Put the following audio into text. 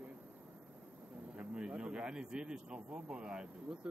Ich habe mich noch gar nicht seelisch darauf vorbereitet.